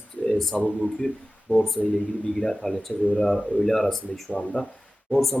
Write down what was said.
Salı günkü borsa ile ilgili bilgiler paylaşacağız. Öğle arasında şu anda. Borsa.